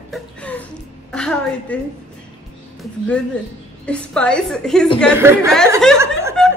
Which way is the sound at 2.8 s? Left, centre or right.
Centre.